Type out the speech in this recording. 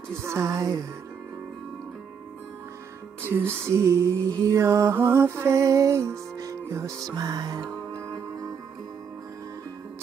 Desired to see your face, your smile.